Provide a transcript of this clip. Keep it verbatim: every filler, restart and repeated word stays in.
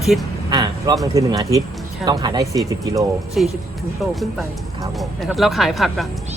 ทิตย์ อ่ารอบนึงคือหนึ่งอาทิตย์ ใช่ ต้องขายได้ สี่สิบ กิโล สี่สิบถึงโลขึ้นไป ครับผม นะครับเราขายผักอะ